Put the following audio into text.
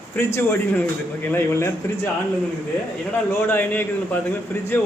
Fridge ஓடின்னு இருக்குது, ஓகேங்களா? இவ்வளோ நேரம் ஃப்ரிட்ஜ் ஆனில் இருக்குது. என்னடா லோட் ஆகினே இருக்குதுன்னு பார்த்தீங்கன்னா ஃப்ரிட்ஜே.